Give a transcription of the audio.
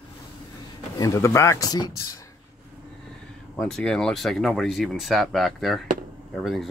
Into the back seats. Once again, it looks like nobody's even sat back there. Everything's